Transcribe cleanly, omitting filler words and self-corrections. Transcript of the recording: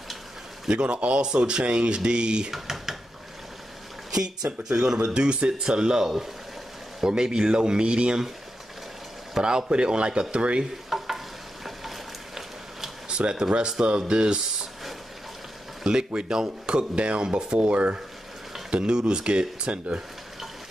You're going to also change the heat temperature. You're going to reduce it to low, or maybe low medium, but I'll put it on like a 3 so that the rest of this liquid don't cook down before the noodles get tender.